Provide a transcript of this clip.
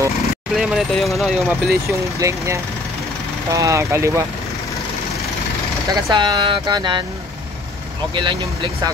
Problema nito yung ano, yung mabilis yung blink niya sa kaliwa. At saka sa kanan, okay lang yung blink sa